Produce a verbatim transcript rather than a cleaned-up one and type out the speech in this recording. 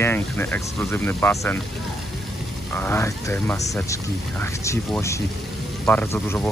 Piękny, ekskluzywny basen. Aj, te maseczki, ach, ci Włosi. Bardzo dużo Włochów.